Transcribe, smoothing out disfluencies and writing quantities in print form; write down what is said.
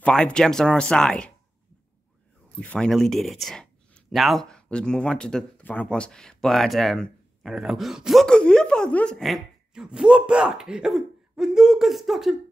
5 gems on our side. We finally did it. Now, let's move on to the final boss. But, I don't know. Look at here about this. We're back with new construction.